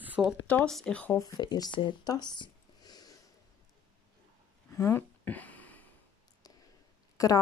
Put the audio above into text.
Fotos. Ich hoffe, ihr seht das.